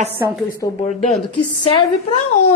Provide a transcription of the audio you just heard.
Ação que eu estou bordando, que serve para onde?